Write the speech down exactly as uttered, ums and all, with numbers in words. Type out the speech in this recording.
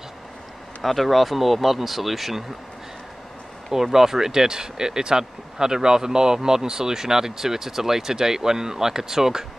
Had a rather more modern solution, or rather it did. It, it had had a rather more modern solution added to it at a later date when like a tug.